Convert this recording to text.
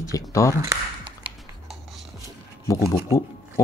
Ejector, buku-buku.